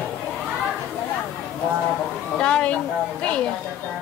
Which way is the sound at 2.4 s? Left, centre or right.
Centre.